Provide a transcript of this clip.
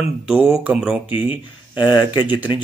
दो कमरों के जितनी।